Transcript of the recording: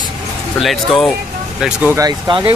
तो let's go guys. कहाँ गई?